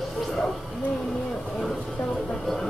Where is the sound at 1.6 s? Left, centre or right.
Centre.